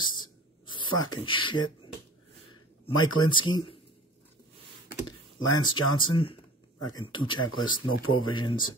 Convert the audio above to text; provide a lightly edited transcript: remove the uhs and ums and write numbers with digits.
Fucking shit. Mike Linsky. Lance Johnson. Fucking two checklists, no provisions.